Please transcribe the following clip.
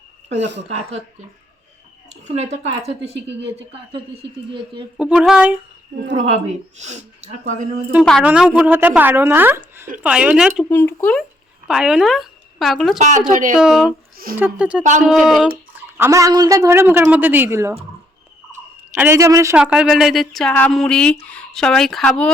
ওই দেখো কাজ হচ্ছে, শুনে তো কাজ হতে শিখে গিয়েছে, কাজ হতে শিখে গিয়েছে। উপর হয়। উপর হবে আর কদিনের মধ্যে। তুমি পারো না, উপর হতে পারো না, পায়ো না, টুকুন টুকুন পায়ো না, পাগুলো ছোট্ট ছোট্ট ছোট্ট ছোট্ট। আমার আঙুলটা ধরে মুখের মধ্যে দিয়ে দিল। আর এই যে আমরা সকালবেলা এই যে চা মুড়ি সবাই খাবো।